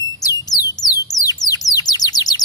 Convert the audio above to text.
(no speech)